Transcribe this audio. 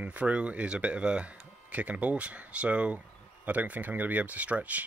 Through is a bit of a kick in the balls, so I don't think I'm going to be able to stretch.